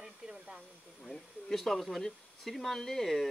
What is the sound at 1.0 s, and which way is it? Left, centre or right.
Speech, centre.